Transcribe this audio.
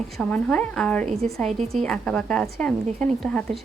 সমান হয়। আর এই যে সাইডে যেই আঁকা বাঁকা আছে, আমি দেখেন একটু হাতের